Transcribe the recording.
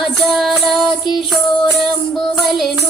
జాల కిశోరంబు వలెను.